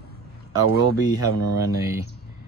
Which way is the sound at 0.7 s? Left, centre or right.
Left.